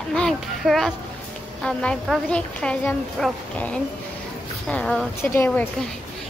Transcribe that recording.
My birthday present broken. So today we're going.